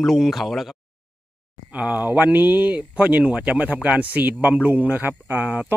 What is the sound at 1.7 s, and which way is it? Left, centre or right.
Speech, right.